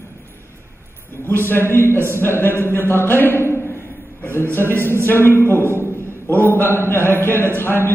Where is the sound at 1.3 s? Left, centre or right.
Left.